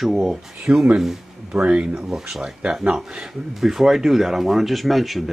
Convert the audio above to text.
Human brain looks like that. Now, before I do that, I want to just mention